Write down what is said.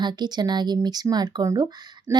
ಹಾಕಿ ಚೆನ್ನಾಗಿ ಮಿಕ್ಸ್ ಮಾಡಿಕೊಂಡು.